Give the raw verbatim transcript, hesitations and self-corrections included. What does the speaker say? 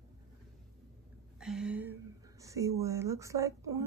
And see what it looks like.